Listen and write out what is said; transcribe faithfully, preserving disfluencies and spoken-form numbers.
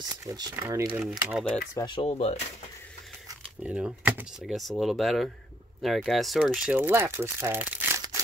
which aren't even all that special, but, you know, just I guess a little better. Alright, guys, Sword and Shield Lapras pack.